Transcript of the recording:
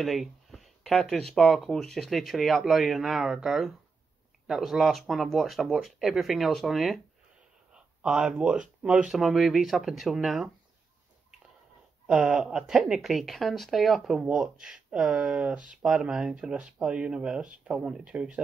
Captain Sparklez just literally uploaded an hour ago. That was the last one I've watched. I've watched everything else on here. I've watched most of my movies up until now. I technically can stay up and watch Spider-Man Into the Spider-Universe if I wanted to, because